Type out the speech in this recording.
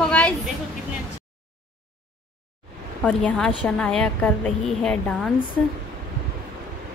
Guys देखो कितने अच्छे। और यहाँ शनाया कर रही है डांस।